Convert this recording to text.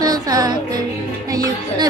You.